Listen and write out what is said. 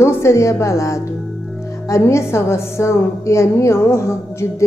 Não serei abalado. A minha salvação e a minha honra de Deus.